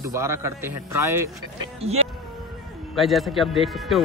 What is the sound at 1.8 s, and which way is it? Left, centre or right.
Music, right.